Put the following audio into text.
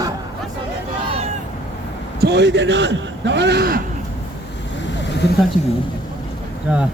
조희대는 나와라! 경찰 측이. 자.